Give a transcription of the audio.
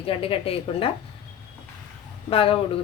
గడ్డ కట్టేయకుండా బాగా.